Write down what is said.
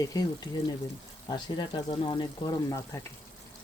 দেখে উঠিয়ে নেবেন, আর শিরাটা যেন অনেক গরম না থাকে।